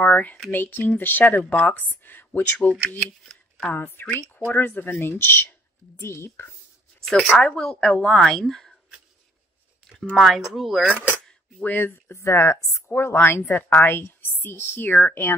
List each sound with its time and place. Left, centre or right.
0.0 s speech: left
3.0 s speech: centre
3.7 s speech: left
7.1 s a woman's voice: centre
10.1 s speech: centre
11.6 s speech: left
12.2 s speech: left
12.9 s speech: left
13.4 s speech: left
13.7 s speech: left